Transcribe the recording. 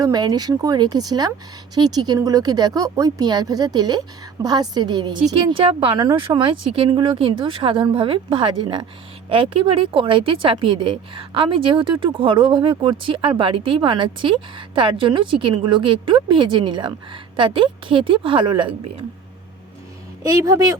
Marination করে রেখেছিলাম, সেই চিকেনগুলোকে দেখো ওই পেঁয়াজ ভাজা তেলে ভাজতে দিয়ে দিই। চিকেন চাপ বানানোর সময় চিকেনগুলো কিন্তু সাধারণভাবে ভাজে না, একেবারে কড়াইতে চাপিয়ে দেয়। আমি যেহেতু একটু ঘরোয়াভাবে করছি আর বাড়িতেই বানাচ্ছি, তার জন্য চিকেনগুলোকে একটু ভেজে নিলাম, তাতে খেতে ভালো লাগবে। এইভাবে।